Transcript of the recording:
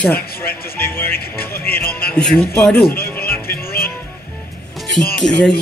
That threat, doesn't he, where he can cut in on that Eh, sumpah tu. Overlapping run. Sikit lagi.